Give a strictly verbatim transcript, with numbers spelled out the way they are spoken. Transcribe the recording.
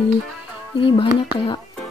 Ini banyak kayak.